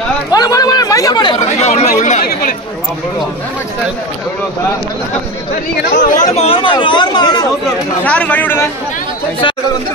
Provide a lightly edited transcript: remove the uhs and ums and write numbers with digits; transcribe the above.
யாரும் வழி விடுங்க.